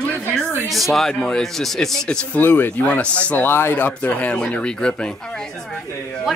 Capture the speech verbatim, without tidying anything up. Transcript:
Slide more. It's just, it's it's fluid. You want to slide up their hand when you're regripping. All right, all right.